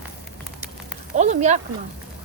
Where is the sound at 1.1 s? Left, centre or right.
Right.